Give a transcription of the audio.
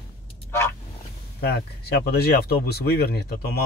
Да. Так, сейчас, подожди, автобус вывернет, а то мало.